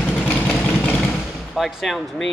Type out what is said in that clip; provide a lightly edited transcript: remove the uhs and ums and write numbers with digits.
Bike sounds mean.